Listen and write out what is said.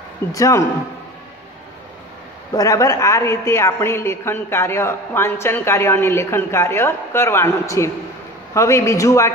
જમ. બરાબર? આ રીતે આપણે લેખન કાર્ય, વાંચન કાર્ય અને લેખન કાર્ય કરવાનું છે. હવે બીજું વાક્ય.